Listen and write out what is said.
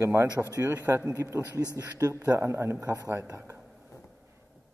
Gemeinschaft Schwierigkeiten gibt und schließlich stirbt er an einem Karfreitag.